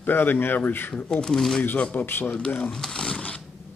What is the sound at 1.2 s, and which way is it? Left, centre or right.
Speech, centre.